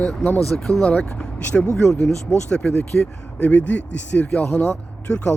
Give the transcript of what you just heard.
Namazı kılınarak işte bu gördüğünüz Boztepe'deki ebedi istirgahına Türk halkı.